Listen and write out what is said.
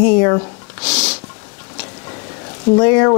Here. Layer.